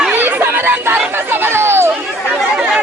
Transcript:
ഈ സമരം ധർമ്മ സമരം.